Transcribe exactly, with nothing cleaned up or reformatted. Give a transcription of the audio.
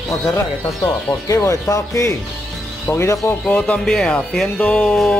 Vamos a cerrar, que están todas. ¿Por qué? Pues está aquí, poquito a poco también, haciendo.